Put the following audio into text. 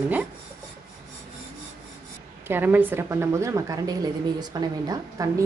Caramel syrup பண்ணும்போது நம்ம கரண்டிகள் எதுவுமே யூஸ் பண்ண வேண்டாம். தண்ணி.